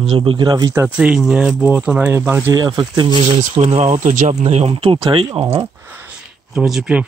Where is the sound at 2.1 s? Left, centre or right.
Right.